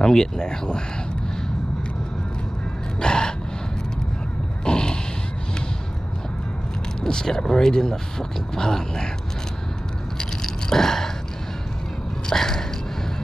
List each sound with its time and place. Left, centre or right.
0.0 s speech: left
3.0 s gasp: left
4.6 s a sound: left
7.0 s speech: left
10.1 s biting: left
12.3 s a sound: centre